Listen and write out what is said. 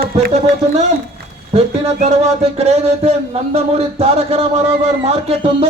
పెట్టబోతున్నాం. పెట్టిన తర్వాత ఇక్కడ ఏదైతే నందమూరి తారక రామారావు గారు మార్కెట్ ఉందో.